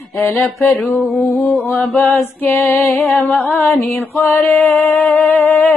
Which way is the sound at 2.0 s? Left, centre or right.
Left.